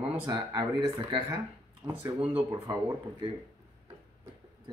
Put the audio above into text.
Vamos a abrir esta caja. Un segundo, por favor, porque